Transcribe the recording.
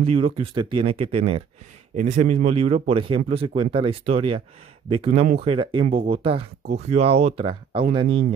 Libro que usted tiene que tener. En ese mismo libro, por ejemplo, se cuenta la historia de que una mujer en Bogotá cogió a otra, a una niña.